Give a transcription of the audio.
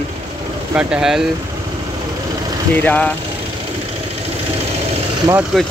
कटहल, खीरा, बहुत कुछ।